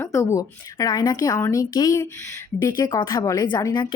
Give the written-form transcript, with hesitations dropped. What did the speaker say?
তবুও রায়নাকে অনেকেই ডেকে কথা বলে, জানি না।